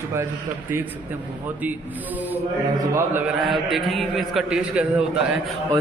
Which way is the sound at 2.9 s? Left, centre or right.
Centre.